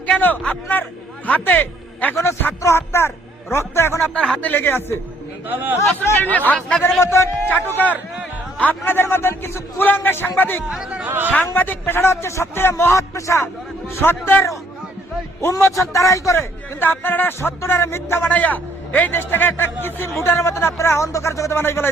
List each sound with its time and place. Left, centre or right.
0.0 s a man's voice: left
2.6 s a man's voice: left
4.1 s a man's voice: centre; by 4.9 s left
6.3 s a man's voice: centre
7.0 s a man's voice: left
7.5 s a man's voice: left
10.7 s speech: centre
11.0 s a man's voice: right
11.5 s a man's voice: left